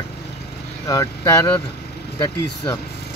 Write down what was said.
Terror that is.